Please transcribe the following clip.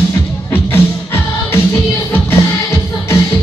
Oh, Mickey, you're so fine, you're so fine.